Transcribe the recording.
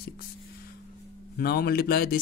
6. Now multiply this.